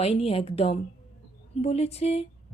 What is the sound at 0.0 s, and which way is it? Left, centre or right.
Speech, centre.